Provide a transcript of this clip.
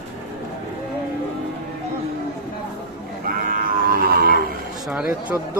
14.5।